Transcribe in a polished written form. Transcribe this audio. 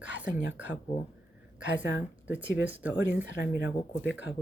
가장 약하고 가장 또 집에서도 어린 사람이라고 고백하고.